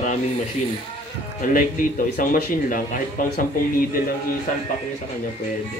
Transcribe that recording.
Maraming machine. Unlike dito, isang machine lang, kahit pang 10 needle lang isalpak niya sa kanya, pwede.